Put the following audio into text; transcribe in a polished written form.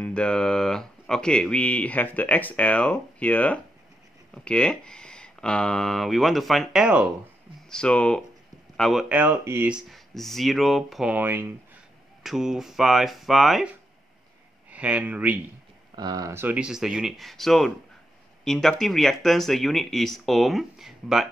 Okay, we have the XL here. Okay, we want to find L. So our L is 0.255 Henry. So this is the unit. So inductive reactance, the unit is ohm, but